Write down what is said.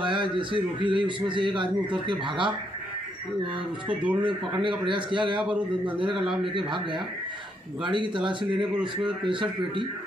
आया, जैसे ही रोकी गई उसमें से एक आदमी उतर के भागा और उसको दौड़ने पकड़ने का प्रयास किया गया, पर वो अंधेरे का लाभ लेके भाग गया। गाड़ी की तलाशी लेने पर उसमें 65 पेटी।